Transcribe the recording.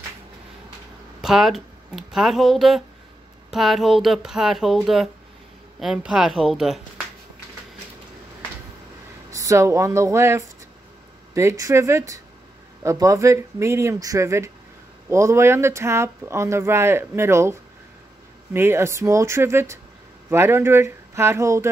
Pot holder, pot holder, pot holder, and pot holder. So on the left, big trivet, above it, medium trivet, all the way on the top, on the right middle, a small trivet, right under it, pot holder.